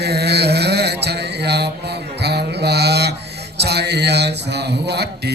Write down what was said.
ชยมังคลา ชัยสวัสดี